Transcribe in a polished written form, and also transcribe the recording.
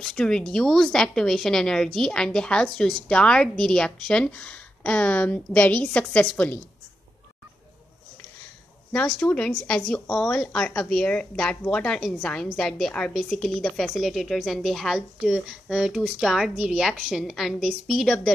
To reduce the activation energy and they helps to start the reaction very successfully. Now students, as you all are aware that what are enzymes, that they are basically the facilitators and they help to start the reaction and they speed up the